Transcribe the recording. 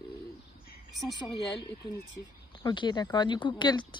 sensorielle et cognitive. Ok, d'accord. Du coup, quel